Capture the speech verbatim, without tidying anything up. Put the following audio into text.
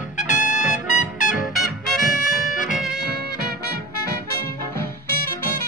(no speech)